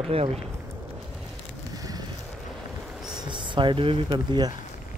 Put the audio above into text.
रहे हैं अभी साइड में भी कर दिया।